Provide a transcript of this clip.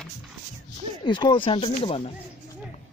इसको सेंटर नहीं दबाना।